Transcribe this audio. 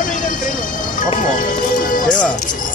¿Cómo? ¿Qué va?